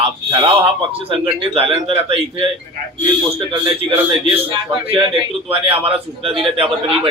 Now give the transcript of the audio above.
ठराव हा पक्ष संघटनेत झाल्यानंतर आता इथे ती गोष्ट करण्याची गरज नाही. जे पक्ष नेतृत्वाने आम्हाला सूचना दिल्या त्याबद्दल ही.